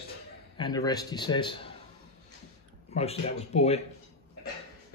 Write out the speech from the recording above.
And the rest, he says. Most of that was boy.